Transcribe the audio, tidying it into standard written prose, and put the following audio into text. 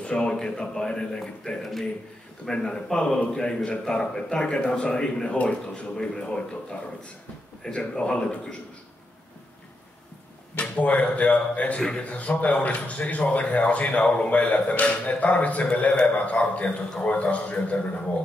Se on oikea tapa edelleenkin tehdä niin, että mennään ne palvelut ja ihmisen tarpeet. Tärkeintä on saada ihminen hoitoon silloin, kun ihminen hoitoa tarvitsee. Ei se ole hallintokysymys. Niin puheenjohtaja, ensinnäkin tässä sote-uudistuksessa iso virhe on siinä ollut meillä, että me tarvitsemme leveämmät hartiat, jotka hoitaa sosiaali- ja terveydenhuoltoa.